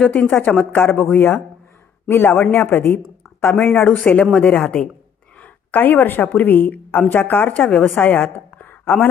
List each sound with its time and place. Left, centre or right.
0.0 s a woman's voice: left
3.9 s a woman's voice: left